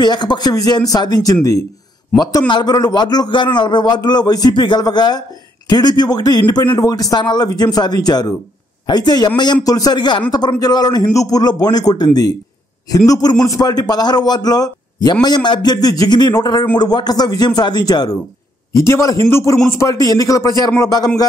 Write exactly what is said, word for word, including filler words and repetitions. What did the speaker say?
ఏకపక్ష విజయాన్ని సాధించింది. మొత్తం నలభై రెండు వార్డులకు గాను నలభై వార్డుల్లో వైసీపీ గెలవగా టీడీపీ ఒకటి, ఇండిపెండెంట్ ఒకటి స్థానాల్లో విజయం సాధించారు. అయితే ఎంఐఎం తొలిసారిగా అనంతపురం జిల్లాలోని హిందూపూర్లో బోణి కొట్టింది. హిందూపూర్ మున్సిపాలిటీ పదహారో వార్డులో ఎంఐఎం అభ్యర్థి జిగిని నూట ఇరవై మూడు ఓట్లతో విజయం సాధించారు. ఇటీవల హిందూపూర్ మున్సిపాలిటీ ఎన్నికల ప్రచారంలో భాగంగా